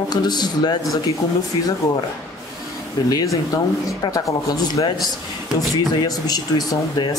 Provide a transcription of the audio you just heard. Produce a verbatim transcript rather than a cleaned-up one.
Colocando esses L E Ds aqui como eu fiz agora. Beleza? Então, pra tá colocando os L E Ds, eu fiz aí a substituição dessa.